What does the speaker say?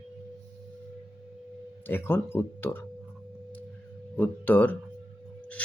এখন উত্তর। উত্তর।